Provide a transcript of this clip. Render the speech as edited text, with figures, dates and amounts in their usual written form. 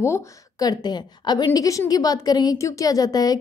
वो करते हैं। अब इंडिकेशन की बात करेंगे क्यों किया जाता है।